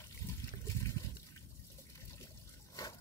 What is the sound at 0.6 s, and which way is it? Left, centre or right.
Liquid, centre.